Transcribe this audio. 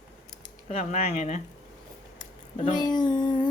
เขาทำหน้าไงนะ มันต้อง